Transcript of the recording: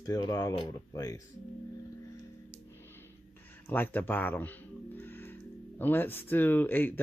Spilled all over the place. I like the bottom. And let's do $8.